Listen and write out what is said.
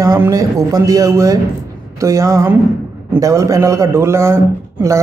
यहाँ हमने ओपन दिया हुआ है, तो यहाँ हम डबल पैनल का डोर लगा।